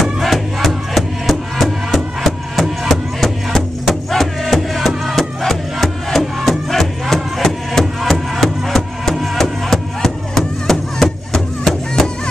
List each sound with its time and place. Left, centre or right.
0.0 s music: centre